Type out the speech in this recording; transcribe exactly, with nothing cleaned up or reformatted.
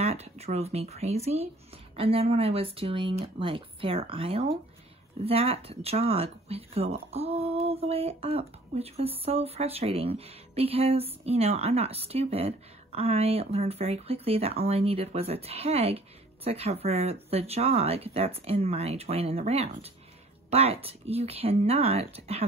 That drove me crazy. And then when I was doing like Fair Isle, that jog would go all the way up, which was so frustrating because, you know, I'm not stupid. I learned very quickly that all I needed was a tag to cover the jog that's in my join in the round. But you cannot have